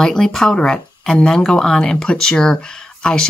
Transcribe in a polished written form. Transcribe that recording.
Lightly powder it, and then go on and put your eyeshadow.